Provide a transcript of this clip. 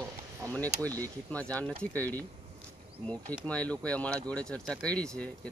અમને કોઈ લેખિતમાં જાણ નથી કરી, મૌખિકમાં એ લોકોએ અમારા જોડે ચર્ચા કરી છે કે.